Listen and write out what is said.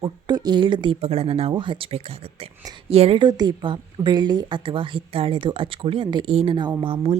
ಒಟ್ಟು 7 ದೀಪಗಳನ್ನು ನಾವು ಹಚ್ಚಬೇಕಾಗುತ್ತೆ. 2 ದೀಪ ಬೆಳ್ಳಿ ಅಥವಾ ಹಿತ್ತಾಳೆದು ಹಚ್ಕೊಳ್ಳಿ. ಅಂದರೆ ಏನು ನಾವು ಮಾಮೂಲಿ.